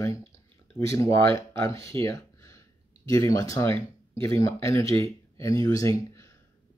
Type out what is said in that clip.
The reason why I'm here, giving my time, giving my energy, and using